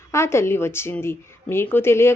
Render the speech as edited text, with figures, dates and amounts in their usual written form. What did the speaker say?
ఆ తల్లి వచ్చింది. మీకు తెలియ.